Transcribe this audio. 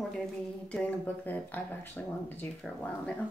We're going to be doing a book that I've actually wanted to do for a while now.